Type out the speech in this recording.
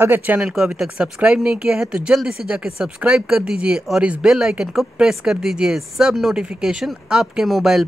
अगर चैनल को अभी तक सब्सक्राइब नहीं किया है तो जल्दी से जाके सब्सक्राइब कर दीजिए और इस बेल आइकन को प्रेस कर दीजिए, सब नोटिफिकेशन आपके मोबाइल।